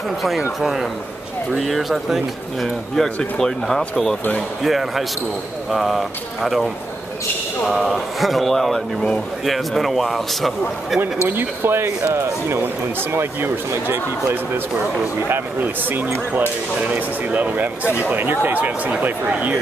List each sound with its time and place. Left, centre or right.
0.6 s a man's voice: centre
11.2 s speech: right